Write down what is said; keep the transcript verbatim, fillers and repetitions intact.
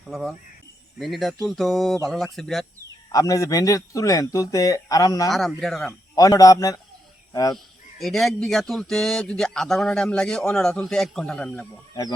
ফলাফল ভেন্ডিটা তুলতেও ভালো লাগছে বিরাট। আপনি যে ভেন্ডি তুললেন, তুলতে আরাম না? আরাম, বিরাট আরাম। অন্যটা আপনার আহ, এটা এক বিঘা তুলতে যদি আধা ঘন্টা টাইম লাগে, অন্যটা তুলতে এক ঘন্টা টাইম লাগবে। এক।